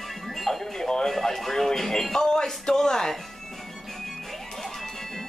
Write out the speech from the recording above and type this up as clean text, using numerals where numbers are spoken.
I'm gonna be honest, I really hate. Oh, I stole that.